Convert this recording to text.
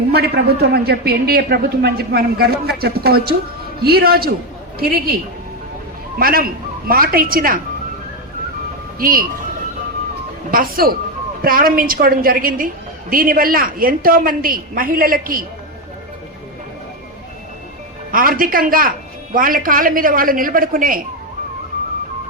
ఉమ్మడి ప్రభుత్వం అని చెప్పి, ఎన్డీఏ ప్రభుత్వం అని చెప్పి మనం గర్వంగా చెప్పుకోవచ్చు. ఈ రోజు తిరిగి మనం మాట ఇచ్చిన ఈ బస్సు ప్రారంభించుకోవడం జరిగింది. దీనివల్ల ఎంతో మంది మహిళలకి ఆర్థికంగా వాళ్ళ కాళ్ళ మీద వాళ్ళు నిలబడుకునే.